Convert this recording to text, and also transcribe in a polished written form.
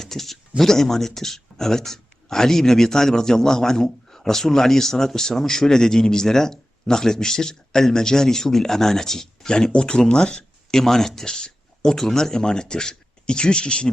Bu da emanettir. Evet. Ali İbn Ebi Talib radıyallahu anhu Resulullah aleyhissalatü vesselamın şöyle dediğini bizlere nakletmiştir. El mecalisu bil emaneti. Yani oturumlar emanettir. Oturumlar emanettir. 2-3 kişinin